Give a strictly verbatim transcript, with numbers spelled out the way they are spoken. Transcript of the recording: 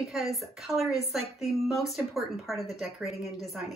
Because color is like the most important part of the decorating and designing.